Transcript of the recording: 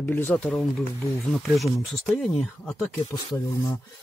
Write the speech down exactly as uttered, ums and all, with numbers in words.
Стабилизатора он был, был в напряженном состоянии, а так я поставил на.